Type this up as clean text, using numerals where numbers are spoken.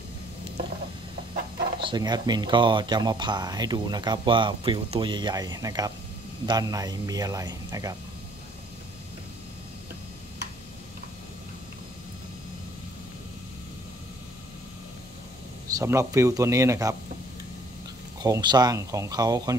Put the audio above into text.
ซึ่งแอดมินก็จะมาผ่าให้ดูนะครับว่าฟิวส์ตัวใหญ่ๆนะครับด้านในมีอะไรนะครับ สำหรับฟิวส์ตัวนี้นะครับ โครงสร้างของเขาค่อน